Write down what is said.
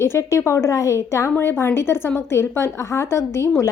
Effective powder आहे, त्यामुळे भांडी तर चमकतील पण हात अगदी मुलायम.